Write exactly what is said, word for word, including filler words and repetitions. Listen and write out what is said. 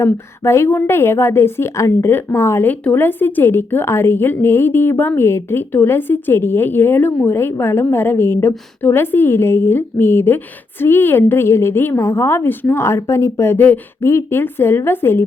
வைகுண்ட ஏகாதசி அன்று மாலை துளசி செடிக்கு அருகில் நெய் தீபம் ஏற்றி துளசி செடியை ஏழு முறை வலம் வர வேண்டும். துளசி இலையின் மீது ஸ்ரீ என்று எழுதி மகாவிஷ்ணு அர்ப்பணிப்பது வீட்டில் செல்வ செழி.